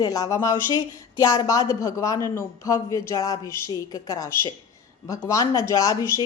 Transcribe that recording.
લાવવામાં આવશે. ત્યારબાદ ભગવાનનો ભવ્ય જળાભિષેક કરાશે. ભગવાનના જળાભિષેક.